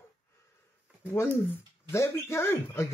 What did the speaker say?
One, there we go. I